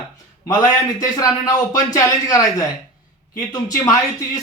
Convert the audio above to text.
मला या नितेश राणेंना ओपन चॅलेंज करायचं आहे की तुमची महायुतीची.